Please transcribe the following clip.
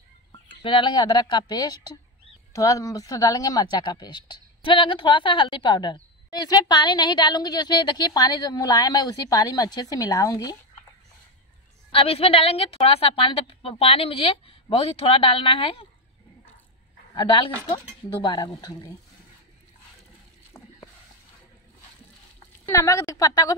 फिर डालेंगे अदरक का पेस्ट, थोड़ा सा डालेंगे मिर्चा का पेस्ट, इसमें डालेंगे थोड़ा सा हल्दी पाउडर। तो इसमें पानी नहीं डालूंगी, जो इसमें देखिए पानी जो मुलायम है उसी पानी में अच्छे से मिलाऊंगी। अब इसमें डालेंगे थोड़ा सा पानी, तो पानी मुझे बहुत ही थोड़ा डालना है और डाल के इसको दोबारा गूँथूंगी। नमक पत्ता गोभी।